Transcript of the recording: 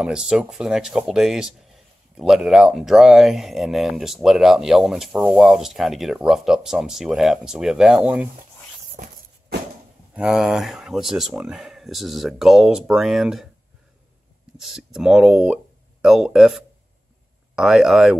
I'm going to soak for the next couple days, let it out and dry, and then just let it out in the elements for a while, just kind of get it roughed up some, see what happens. So we have that one. What's this one? This is a Gauls brand. It's the model LFII.